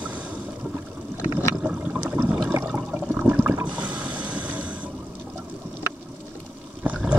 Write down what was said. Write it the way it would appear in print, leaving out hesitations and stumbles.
(no speech)